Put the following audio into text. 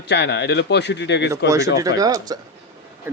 China, এটা হলো 65 টাকা। এটা 65 টাকা।